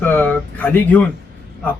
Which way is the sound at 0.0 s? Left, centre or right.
Centre.